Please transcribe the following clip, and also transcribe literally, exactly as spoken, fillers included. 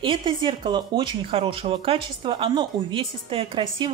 Это зеркало очень хорошего качества, оно увесистое, красиво.